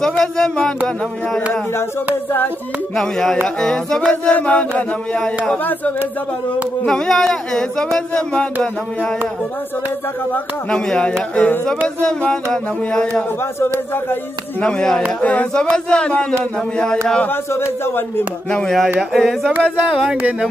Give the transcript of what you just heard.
Nsobeze mandwa namuyaya. Mulangira nsobeza ki? Namuyaya ensobeze mandwa namuyaya. Oba nsobeza balongo. Namuyaya ensobeze mandwa namuyaya. Oba nsobeza kabaka. Namuyaya ensobeze mandwa namuyaya. Oba nsobeza kayizi. Namuyaya ensobeze mandwa namuyaya. Oba nsobeza wannema. Namuyaya ensobeza wange.